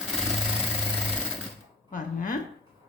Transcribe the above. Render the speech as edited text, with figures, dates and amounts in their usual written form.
பாருங்கள்.